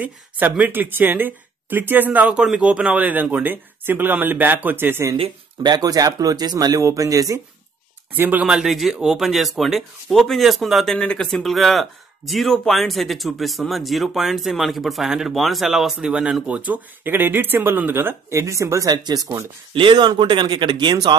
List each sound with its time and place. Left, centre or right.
0.0 s speech: right
5.6 s speech: right
6.8 s speech: right
8.1 s speech: right
8.5 s speech: centre
11.0 s speech: centre; by 18.9 s right
20.0 s speech: right